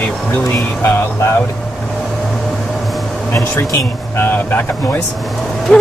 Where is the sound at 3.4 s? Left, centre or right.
Left.